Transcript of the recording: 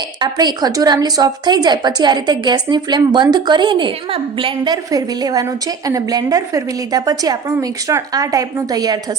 આપણી ખજૂર આમલી સોફ્ટ થઈ જાય પછી આ રીતે ગેસની ફ્લેમ બંધ કરીને એમાં બ્લેન્ડર ફેરવી લેવાનું છે અને બ્લેન્ડર ફેરવી લીધા પછી આપણું મિશ્રણ આ ટાઈપનું તૈયાર થશે.